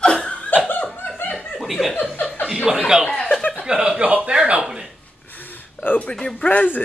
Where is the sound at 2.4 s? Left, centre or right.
Centre.